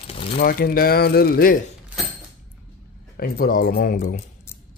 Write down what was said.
I'm knocking down the list. I can put all of them on though.